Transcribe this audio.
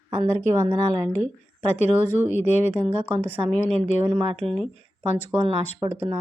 అందరికీ వందనాలండి. ప్రతిరోజు ఇదే విధంగా కొంత సమయం నేను దేవుని మాటల్ని పంచుకోవాలని ఆశపడుతున్నాను.